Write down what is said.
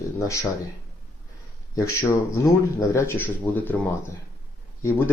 На шарі. Якщо в нуль, навряд чи щось буде тримати. І буде.